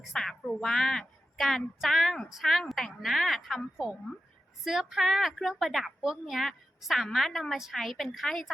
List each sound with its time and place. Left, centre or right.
0.1 s a woman's voice: centre